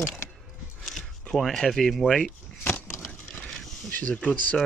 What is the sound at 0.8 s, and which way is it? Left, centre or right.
Speech, centre.